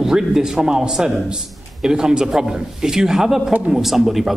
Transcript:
Rid this from ourselves, it becomes a problem. If you have a problem with somebody, brother,